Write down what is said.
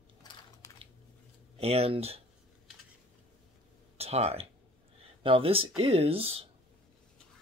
And tie. Now this is